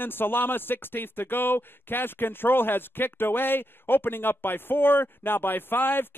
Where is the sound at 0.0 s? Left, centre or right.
Left.